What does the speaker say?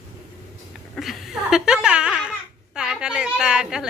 తాకలే తాకలే.